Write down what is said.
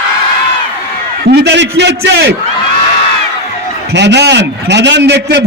20 তারিখ কি হচ্ছে? খাদান, খাদান দেখতে।